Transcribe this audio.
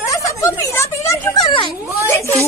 सबको पीला पीला क्यों कर रहा है?